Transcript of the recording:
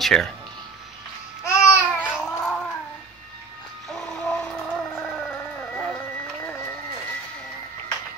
Chair.